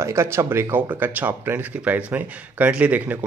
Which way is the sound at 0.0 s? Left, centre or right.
Right.